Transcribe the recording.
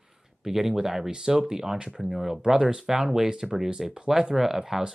Beginning with Ivory Soap, the entrepreneurial brothers found ways to produce a plethora of household